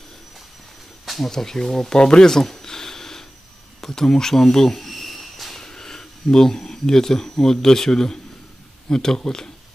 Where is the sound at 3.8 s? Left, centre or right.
Centre.